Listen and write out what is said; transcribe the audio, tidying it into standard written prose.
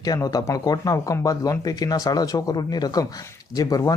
નહોતા, પણ કોર્ટના હુકમ બાદ લોન પૈકીના 6.5 કરોડની રકમ જે ભરવાની.